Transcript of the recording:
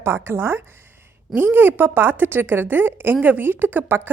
பார்க்கலாம். நீங்கள் இப்போ பார்த்துட்ருக்கிறது எங்கள் வீட்டுக்கு பக்கத்தில்.